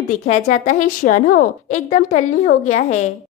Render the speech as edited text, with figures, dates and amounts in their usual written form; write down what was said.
दिखाया जाता है शियन हो एकदम टल्ली हो गया है।